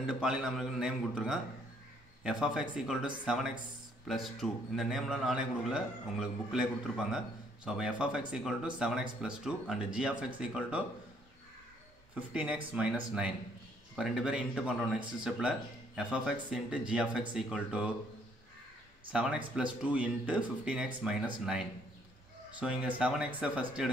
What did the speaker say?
ரெண்டு பாலினாமியலுக்கு நேம் கொடுத்துருக்கேன். F of x equal to 7x plus 2. இந்த நேம்லாம் நானே கொடுக்கல, உங்களுக்கு புக்கிலே கொடுத்துருப்பாங்க. ஸோ அப்போ f of x equal to 7x plus 2 and g of x equal to 15x minus 9. இப்போ ரெண்டு பேரும் இன்ட்டு பண்ணுறோம். நெக்ஸ்ட் ஸ்டெப்பில் f of x into g of x equal to 7x plus 2 into 15x minus 9. So இங்கே 7xஐ first.